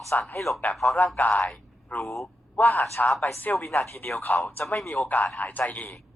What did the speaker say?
สั่งให้หลบแต่เพราะร่างกาย รู้ว่าหากช้าไปเสี้ยววินาทีเดียวเขาจะไม่มีโอกาสหายใจอีก